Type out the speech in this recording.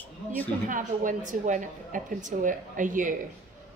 You can have a one-to-one up until a year.